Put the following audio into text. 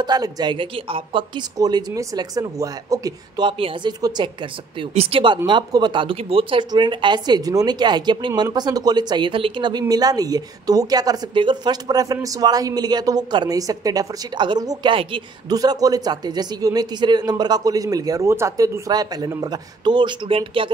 पता लग जाएगा कि आपका किस कॉलेज में सिलेक्शन हुआ है। ओके, तो आप यहाँ से इसको चेक कर सकते हो। इसके बाद मैं आपको बता दूं कि बहुत सारे स्टूडेंट ऐसे जिन्होंने क्या है कि अपनी मनपसंद कॉलेज चाहिए था लेकिन अभी मिला नहीं है, तो वो क्या कर सकते हैं, अगर फर्स्ट प्रेफरेंस वाला ही मिल गया तो वो कर नहीं सकते डेफर शीट। अगर वो क्या है कि दूसरा कॉलेज चाहते हैं, जैसे कि उन्हें तीसरे नंबर का कॉलेज मिल गया और वो चाहते हैं दूसरा है पहले नंबर का, तो वो स्टूडेंट क्या